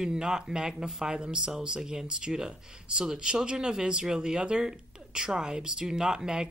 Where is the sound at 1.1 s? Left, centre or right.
Right.